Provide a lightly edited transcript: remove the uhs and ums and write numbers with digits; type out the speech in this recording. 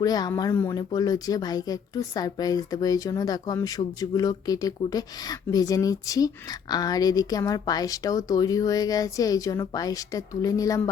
আমার মনে পড়লো যে ভাইকে একটু সারপ্রাইজ দেবো, এই জন্য দেখো আমি সবজিগুলো কেটে কুটে ভেজে নিচ্ছি। আর এদিকে আমার পায়েসটাও তৈরি হয়ে গেছে, এই জন্য পায়েসটা তুলে নিলাম।